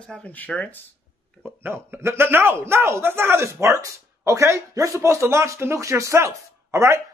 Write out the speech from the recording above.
Have insurance? No, no, no, no, no, that's not how this works, okay? You're supposed to launch the nukes yourself, all right?